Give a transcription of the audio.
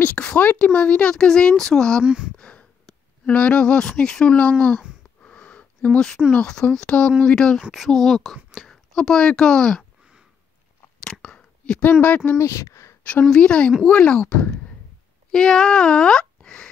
Mich gefreut, die mal wieder gesehen zu haben. Leider war es nicht so lange. Wir mussten nach 5 Tagen wieder zurück. Aber egal. Ich bin bald nämlich schon wieder im Urlaub. Ja.